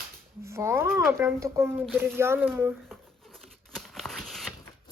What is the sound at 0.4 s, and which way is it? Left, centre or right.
Speech, centre.